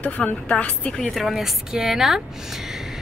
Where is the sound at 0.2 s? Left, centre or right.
Left.